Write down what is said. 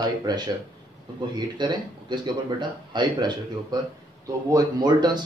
High pressure, उनको heat करें किसके ऊपर बेटा, हाई प्रेशर के ऊपर, तो वो एक मोल्टन।